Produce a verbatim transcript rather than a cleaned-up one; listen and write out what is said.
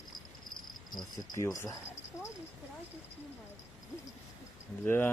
Зацепился. Тоже сразу снимать. Да.